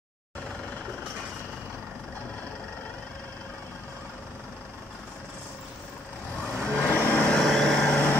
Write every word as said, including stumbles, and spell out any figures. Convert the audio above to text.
(no speech)